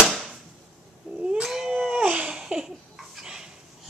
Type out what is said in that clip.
Yay!